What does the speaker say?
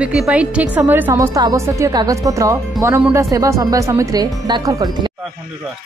ବିକ୍ରି ପାଇଁ ଠିକ୍ ସମୟରେ ସମସ୍ତ ଆବଶ୍ୟକୀୟ କାଗଜପତ୍ର ମନମୁଣ୍ଡା ସେବା ସମବାୟ ସମିତିରେ ଦାଖଲ କରିଥିଲେ। ଖଣ୍ଡିରୁ।